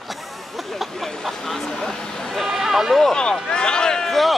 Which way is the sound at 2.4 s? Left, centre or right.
Centre.